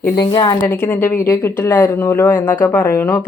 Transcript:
ഇല്ലെങ്കിൽ ആന്റണിക്ക് നിന്റെ വീഡിയോ കിട്ടില്ലായിരുന്നല്ലോ എന്നൊക്കെ പറയണു.